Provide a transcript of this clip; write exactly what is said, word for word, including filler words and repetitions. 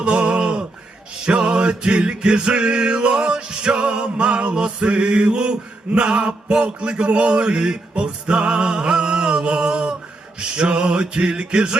Що тільки жило, що мало силу, на поклик волі повстало, що тільки жило.